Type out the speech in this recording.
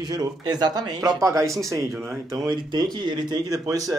gerou. Exatamente. Para apagar esse incêndio, né? Então ele tem que depois.